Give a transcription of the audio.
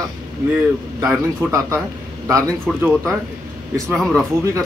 ये darning foot आता है। डार्निंग फुट जो होता है इसमें हम रफू भी कर